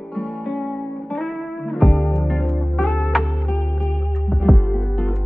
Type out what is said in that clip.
(no speech)